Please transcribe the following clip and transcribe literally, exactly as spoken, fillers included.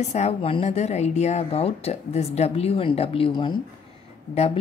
Let's have one other idea about this W and W one. W.